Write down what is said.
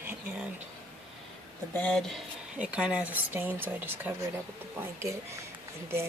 And the bed, it kind of has a stain, so I just cover it up with the blanket. And then